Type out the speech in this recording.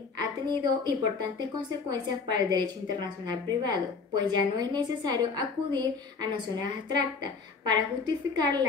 Ha tenido importantes consecuencias para el derecho internacional privado, pues ya no es necesario acudir a nociones abstractas para justificar la